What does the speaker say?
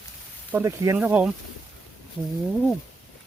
ต้นตะเคียนครับผม โอ้โห